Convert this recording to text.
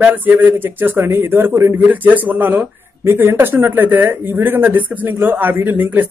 Balance ఏ విధంగా check చేసుకోవాలని ఇదివరకు 2 వీడియోలు చేసి ఉన్నాను. మీకు ఇంట్రెస్ట్ ఉన్నట్లయితే ఈ వీడియో కింద డిస్క్రిప్షన్ లింక్ లో ఆ వీడియో లింక్.